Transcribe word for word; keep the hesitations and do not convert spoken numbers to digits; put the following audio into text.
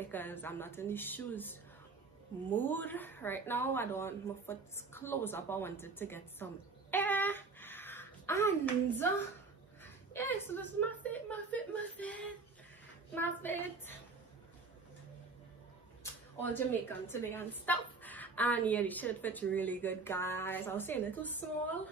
Because I'm not in the shoes mood right now. I don't want my foot close up. I wanted to get some air. And uh, yeah, so this is my fit, my fit, my fit, my fit. All Jamaican today and stuff. And yeah, the shirt fits really good, guys. I was saying it was small.